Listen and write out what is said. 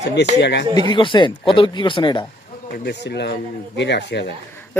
বেশি। বিক্রি করছেন? কত বিক্রি করছেন এটা? বেচছিলাম 82,000।